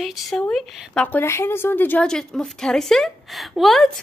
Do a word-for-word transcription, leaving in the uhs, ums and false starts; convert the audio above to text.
هيك تسوي؟ معقولة الحين ينزلون دجاجة مفترسة؟ What؟